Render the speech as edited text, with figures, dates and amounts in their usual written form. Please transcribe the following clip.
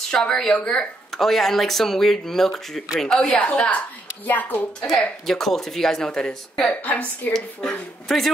Strawberry yogurt. Oh yeah, and like some weird milk drink. Oh yeah, that. Yakult. Okay. Yakult, if you guys know what that is. Okay. I'm scared for you. 3, 2,